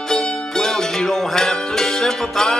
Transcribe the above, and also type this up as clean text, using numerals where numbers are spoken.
Well, you don't have to sympathize.